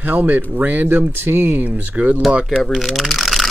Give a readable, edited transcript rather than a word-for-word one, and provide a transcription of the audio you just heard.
Helmet random teams. Good luck, everyone.